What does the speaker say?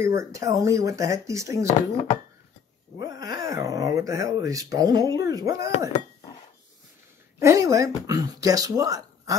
Tell me what the heck these things do? Well, I don't know what the hell are these phone holders? What are they? Anyway, guess what?